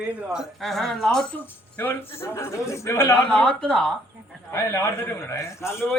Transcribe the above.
ఆహా, లావత్తు. ఎవరు? ఎవరు? లావత్తుదా? ఆయన ఆడుతూనే ఉన్నాడు ఆయన. కళ్ళు.